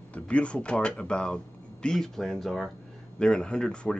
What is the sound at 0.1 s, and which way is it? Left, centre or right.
Speech, centre.